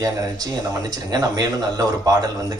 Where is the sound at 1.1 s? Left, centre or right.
Right.